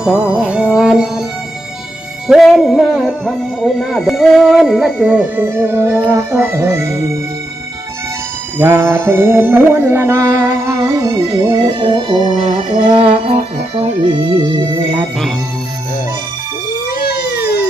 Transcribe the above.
ก่อน คนมาทำโอ้ยหน้าเดินละโจ อย่าเทนวลละนางโอ้ โอ้ โอ้ โอ้ยละนาง